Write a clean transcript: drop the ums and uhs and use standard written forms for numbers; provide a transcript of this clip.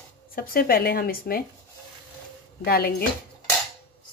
सबसे पहले हम इसमें डालेंगे।